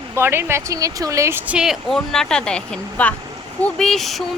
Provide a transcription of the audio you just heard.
বডির ম্যাচিং এ চলে এসছে। ওড়নাটা দেখেন, বাহ, খুবই সুন্দর।